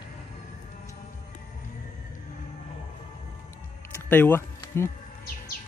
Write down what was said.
Tiêu quá.